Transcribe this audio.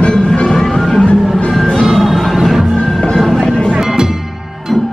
(no speech)